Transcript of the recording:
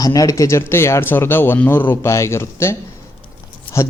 12 KG ಇರುತ್ತೆ, 2100 ರೂಪಾಯಿ ಆಗಿರುತ್ತೆ.